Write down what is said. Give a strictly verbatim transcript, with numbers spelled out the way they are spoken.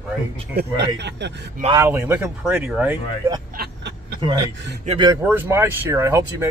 Right? Right. Modeling, looking pretty, right? Right. Right. You'd be like, where's my share? I helped you make.